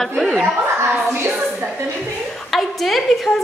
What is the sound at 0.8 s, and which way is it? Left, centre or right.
Speech, right.